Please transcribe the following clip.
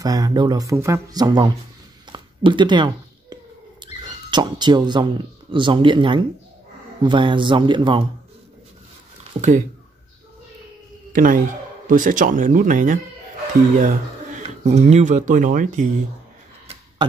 Và đâu là phương pháp dòng vòng. Bước tiếp theo, chọn chiều dòng điện nhánh và dòng điện vòng. Ok, cái này tôi sẽ chọn ở nút này nhé. Thì như vừa tôi nói thì ẩn.